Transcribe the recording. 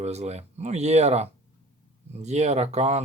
Привезли. Ну, Єра. Єра, Кан.